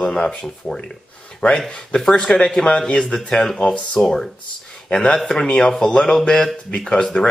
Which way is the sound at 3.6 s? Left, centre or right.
Left.